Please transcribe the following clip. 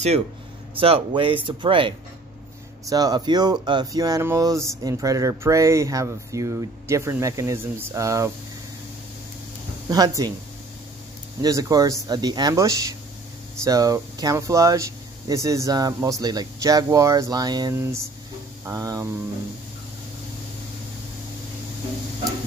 Two. So, ways to prey. So, a few animals in predator prey have a few different mechanisms of hunting. There's, of course, the ambush. So, camouflage. This is mostly like jaguars, lions,